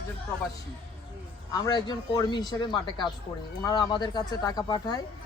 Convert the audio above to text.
একজন প্রবাসী, আমরা একজন কর্মী হিসেবে মাঠে কাজ করি। ওনারা আমাদের কাছে টাকা পাঠায়।